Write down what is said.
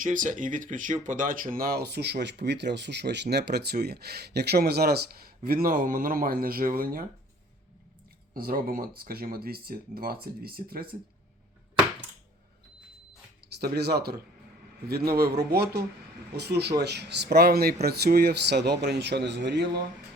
І відключив подачу на осушувач повітря, осушувач не працює. Якщо ми зараз відновимо нормальне живлення, зробимо, скажімо, 220-230. Стабілізатор відновив роботу, осушувач справний, працює, все добре, нічого не згоріло.